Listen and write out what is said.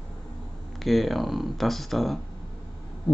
Que está asustada.